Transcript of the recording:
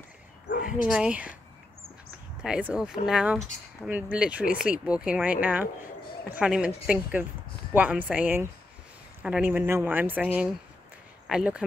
Anyway, that is all for now. I'm literally sleepwalking right now. I can't even think of what I'm saying. I don't even know what I'm saying. I look